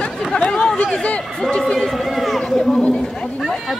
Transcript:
Mais moi, on lui disait, faut que tu finisses. On dit non.